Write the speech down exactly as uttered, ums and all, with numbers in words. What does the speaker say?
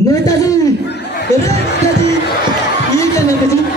नेताजी, अरे नेताजी, ये क्या नेताजी?